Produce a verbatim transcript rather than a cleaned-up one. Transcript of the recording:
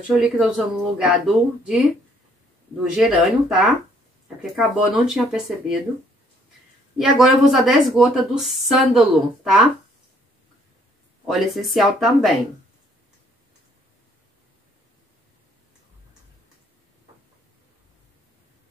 Patchouli que eu tô usando no lugar do, de, do gerânio, tá? É porque acabou, eu não tinha percebido. E agora eu vou usar dez gotas do sândalo, tá? Óleo essencial também.